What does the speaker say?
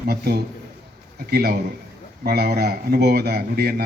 ಮತ್ತು ಅಖಿಲ್ ಅವರು ಭಾಳ ಅವರ ಅನುಭವದ ನುಡಿಯನ್ನು.